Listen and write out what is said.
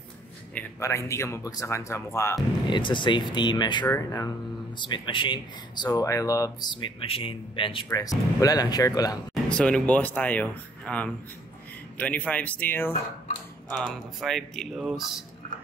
Ayan, para hindi ka mabagsakan sa mukha. It's a safety measure ng Smith machine. So, I love Smith machine bench press. Wala lang, share ko lang. So, nagbawas tayo. 25 still, 5 kilos.